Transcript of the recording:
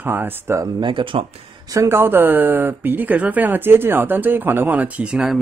S 的 Megatron，身高的比例可以说是非常的接近啊，但这一款的话呢，体型还。